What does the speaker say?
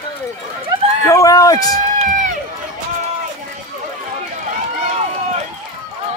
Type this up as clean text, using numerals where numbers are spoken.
Go, Alex!